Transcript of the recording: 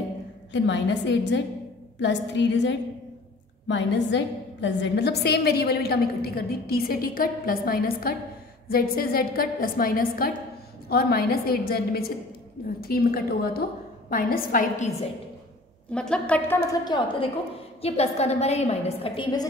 Then -8z plus 3z minus z plus z, मतलब same variable वाली term इकट्ठी कर दी। टी से t cut plus minus cut, z से z cut plus minus cut, और -8z में से 3 में कट होगा तो -5tz। मतलब कट का मतलब क्या होता है, देखो ये प्लस का नंबर है, ये माइनस का, टी में से।